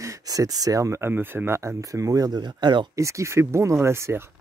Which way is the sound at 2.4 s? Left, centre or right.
Right.